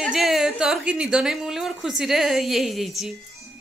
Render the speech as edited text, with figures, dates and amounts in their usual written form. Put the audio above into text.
ଯେ ତୋର କି ନିଦ ନାହିଁ? ମୁଁ ବୋଲେ ମୋର ଖୁସିରେ ଇଏ ହେଇଯାଇଛି।